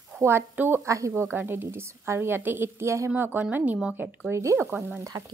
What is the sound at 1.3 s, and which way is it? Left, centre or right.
A woman's voice, right.